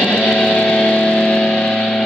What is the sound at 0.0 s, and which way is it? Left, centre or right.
Music, centre.